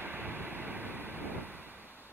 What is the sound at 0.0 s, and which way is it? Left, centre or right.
Vehicle, right.